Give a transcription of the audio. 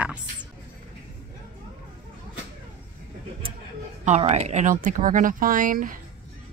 All right, I don't think we're gonna find